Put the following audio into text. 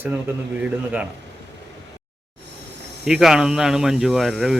നമുക്കൊന്ന് വീടൊന്ന് കാണാം. ഈ കാണുന്നതാണ് മഞ്ജു വാര്യരുടെ.